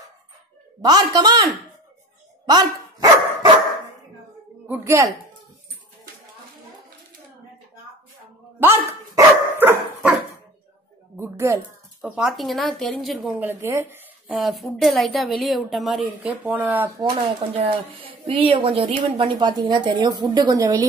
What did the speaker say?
Bark, come on, bark, good girl, bark, good girl. இப்போ பார்த்தீங்கன்னா தெரிஞ்சிருக்கும் உங்களுக்கு, ஃபுட்டு லைட்டாக வெளியே விட்ட மாதிரி இருக்குது. போன கொஞ்சம் வீடியோ கொஞ்சம் ரீவன் பண்ணி பார்த்தீங்கன்னா தெரியும், ஃபுட்டு கொஞ்சம் வெளியே.